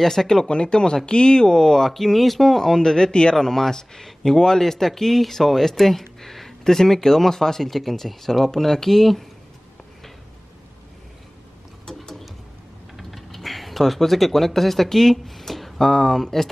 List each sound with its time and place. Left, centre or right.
0.0 s speech: centre
11.8 s mechanisms: centre
12.9 s a sound: centre
15.8 s speech: centre